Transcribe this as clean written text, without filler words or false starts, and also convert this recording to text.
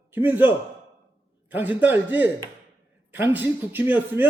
김민석, 당신도 알지? 당신 국힘이었으면.